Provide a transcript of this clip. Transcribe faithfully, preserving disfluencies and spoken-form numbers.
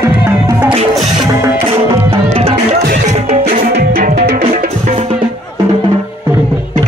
(no speech)